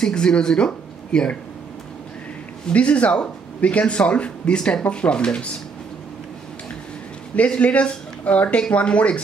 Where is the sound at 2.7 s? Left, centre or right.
Left.